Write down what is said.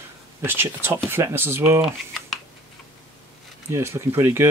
Let's check the top for flatness as well. Yeah, it's looking pretty good.